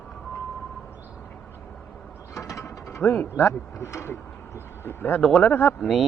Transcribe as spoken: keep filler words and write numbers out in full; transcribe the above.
เฮ้ยนัด ติดแล้วโดนแล้วนะครับ นี่